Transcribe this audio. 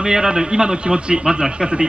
めやらぬ今の気持ち、まずは聞かせて。